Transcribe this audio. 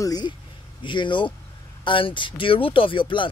You know, and the root of your plant.